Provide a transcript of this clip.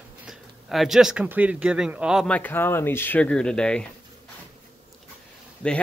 I've just completed giving all my colonies sugar today. They